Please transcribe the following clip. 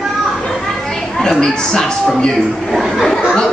I don't need sass from you. What